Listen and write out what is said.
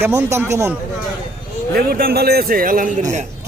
কেমন দাম কেমন? লেবুর দাম ভালো আছে আলহামদুলিল্লাহ।